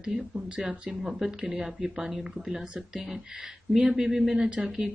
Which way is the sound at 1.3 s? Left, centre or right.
Centre.